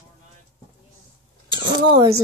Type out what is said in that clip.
Oh, is